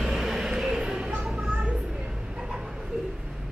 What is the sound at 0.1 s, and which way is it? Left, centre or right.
Vehicle, centre.